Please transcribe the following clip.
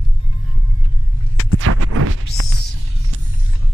Oops.